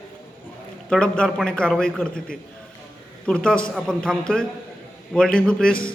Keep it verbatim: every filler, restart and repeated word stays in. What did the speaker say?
तडफदारपणे कारवाई करते ते. तुर्तास आपण थांबतोय. World Hindu press.